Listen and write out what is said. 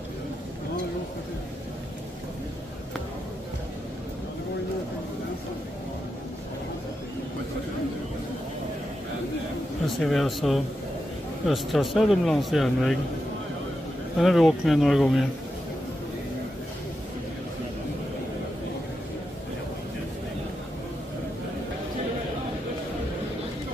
Här ser vi alltså Östra Södermanlands järnväg. Den har vi åkt med några gånger.